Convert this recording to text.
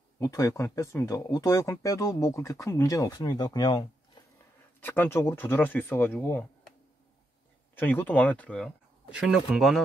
오토 에어컨 뺐습니다. 오토 에어컨 빼도 뭐 그렇게 큰 문제는 없습니다. 그냥 직관적으로 조절할 수 있어가지고 전 이것도 마음에 들어요. 실내 공간은.